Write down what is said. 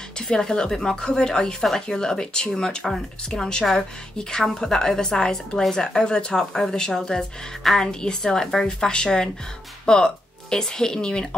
To feel like a little bit more covered, or you felt like you're a little bit too much on skin on show, you can put that oversized blazer over the top, over the shoulders, and you're still like very fashion, but it's hitting you in